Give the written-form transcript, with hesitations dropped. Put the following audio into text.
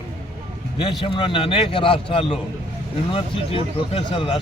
దేశంలోని అనేక రాష్ట్రాల్లో యూనివర్సిటీ ప్రొఫెసర్.